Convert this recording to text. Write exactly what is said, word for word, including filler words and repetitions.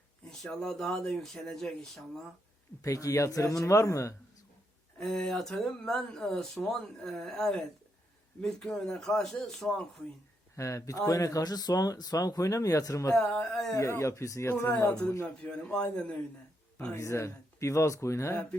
İnşallah daha da yükselecek inşallah. Peki Yani yatırımın var mı? E, yatırım ben e, soğan e, evet. Bitcoin'e karşı soğan coin. He, Bitcoin'e Aynen. karşı soğan, soğan coin'e mi yatırım E, e, ya- yapıyorsun? Yatırımların Ona yatırım var. yapıyorum. Aynen öyle. Aynen, Güzel. evet. Bivaz coin ha? E,